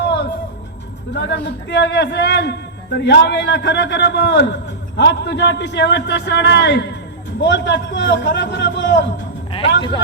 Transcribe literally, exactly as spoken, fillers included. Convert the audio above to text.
तुला जर मुक्ती हवी असेल तर ह्या वेळेला खरं खरं बोल. हा तुझ्यासाठी शेवटचा क्षण आहे. बोल तटको, खरं खरं बोल. सांग.